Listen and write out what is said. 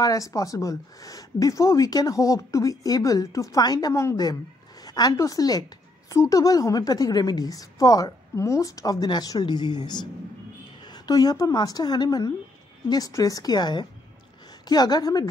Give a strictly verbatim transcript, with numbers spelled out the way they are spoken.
As possible before we can hope to be able to find among them and to select suitable homeopathic remedies for most of the natural diseases. तो यहाँ पर master Hahnemann ने stress किया है कि अगर हमें।